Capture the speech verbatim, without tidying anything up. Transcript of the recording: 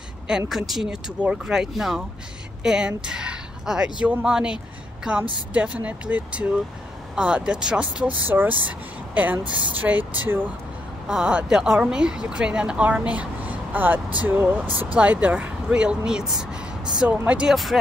And continue to work right now. And uh, your money comes definitely to uh, the trustful source and straight to uh, the army, Ukrainian army, uh, to supply their real needs. So, my dear friend,